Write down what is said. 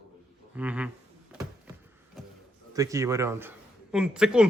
Угу. Такий варіант. Ну, циклон.